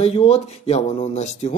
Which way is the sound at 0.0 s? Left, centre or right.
Left.